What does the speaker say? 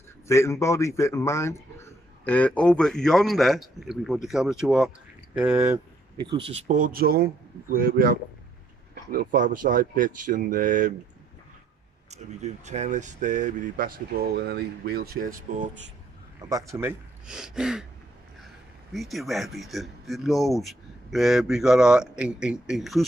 Fit in body, fit in mind. Over yonder, if we put the camera to our inclusive sports zone, where we have a little five-a-side pitch, and we do tennis there, we do basketball and any wheelchair sports. And back to me. We do everything, there's loads. We got our inclusive.